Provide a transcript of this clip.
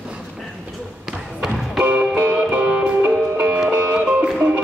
(no speech)